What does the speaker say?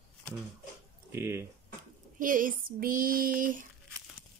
Okay. Here is B.